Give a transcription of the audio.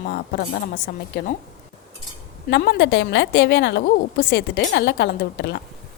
அப்புறம் தான் நம்ம சமைக்கணும். நம்ம அந்த டைமில் தேவையான அளவு உப்பு சேர்த்துட்டு நல்லா கலந்து விட்டுறலாம்.